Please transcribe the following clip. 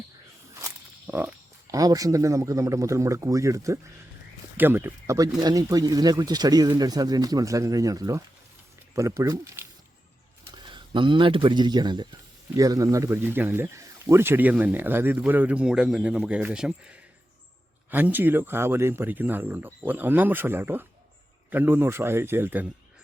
ആ വർഷം തന്നെ നമുക്ക് നമ്മുടെ മുതൽ മുടക്ക് ഊരിയെടുത്ത് വിൽക്കാൻ പറ്റും. അപ്പോൾ ഞാനിപ്പോൾ ഇതിനെക്കുറിച്ച് സ്റ്റഡി ചെയ്തതിന്റെ അടിസ്ഥാനത്തിൽ എനിക്ക് മനസ്സിലാക്കാൻ കഴിഞ്ഞിട്ടല്ലോ, പലപ്പോഴും നന്നായിട്ട് പരിചരിക്കുകയാണെങ്കിൽ, ഈ ഏലം നന്നായിട്ട് പരിചരിക്കുകയാണെങ്കിൽ ഒരു ചെടിയെന്ന് തന്നെ, അതായത് ഇതുപോലെ ഒരു മൂടൻ തന്നെ നമുക്ക് ഏകദേശം 5 കിലോ കാവലയും പറിക്കുന്ന ആളുകളുണ്ടോ. ഒന്നാം വർഷമല്ല കേട്ടോ, 2-3 വർഷമായ ഏലത്തേന്ന്.